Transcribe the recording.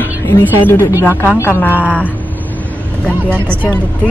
Ini saya duduk di belakang karena gantian Taci untuk.